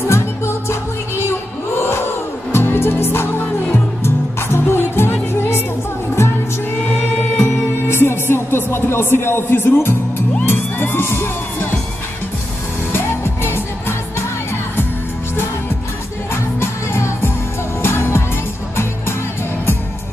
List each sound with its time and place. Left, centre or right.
0.1 s music: left
1.8 s crowd: left
2.5 s music: left
7.3 s music: left
12.9 s music: left
16.5 s music: left